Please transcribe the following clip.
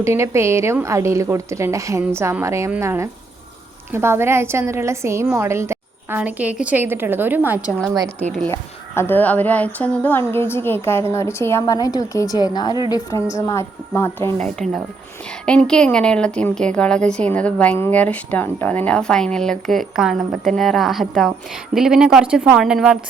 കുട്ടീന്റെ പേരും അടിയിൽ കൊടുത്തിട്ടുണ്ട്, ഹെൻസ മറിയം എന്നാണ്. അപ്പോൾ അവരയച്ചു തന്നിട്ടുള്ള സെയിം മോഡൽ ആണ് കേക്ക് ചെയ്തിട്ടുള്ളത്, ഒരു മാറ്റങ്ങളും വരുത്തിയിട്ടില്ല. അത് അവർ അയച്ചു തന്നത് 1 kg കേക്കായിരുന്നു, അവർ ചെയ്യാൻ പറഞ്ഞത് 2 kg ആയിരുന്നു. ആ ഒരു ഡിഫറൻസ് മാത്രമേ ഉണ്ടായിട്ടുണ്ടാവുള്ളൂ. എനിക്ക് ഇങ്ങനെയുള്ള തീം കേക്കുകളൊക്കെ ചെയ്യുന്നത് ഭയങ്കര ഇഷ്ടമാണ് കേട്ടോ. അതിന്റെ ആ ഫൈനലിലേക്ക് കാണുമ്പോൾ തന്നെ റാഹത്താവും. ഇതിൽ പിന്നെ കുറച്ച് ഫോണ്ടൻ വർക്ക്സ്.